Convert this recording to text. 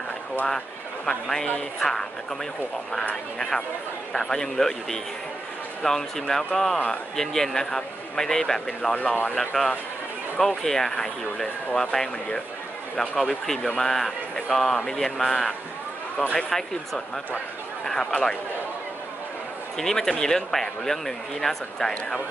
หน่อยเพราะว่ามันไม่ขาดแล้วก็ไม่หกออกมาอย่างนี้นะครับ แต่ก็ยังเลอะอยู่ดี ลองชิมแล้วก็เย็นๆนะครับ ไม่ได้แบบเป็นร้อนๆ แล้วก็โอเคอะหายหิวเลย เพราะว่าแป้งมันเยอะ แล้วก็วิปครีมเยอะมาก แต่ก็ไม่เลี่ยนมาก ก็คล้ายๆครีมสดมากกว่านะครับ อร่อย ทีนี้มันจะมีเรื่องแปลกอยู่เรื่องหนึ่งที่น่าสนใจนะครับ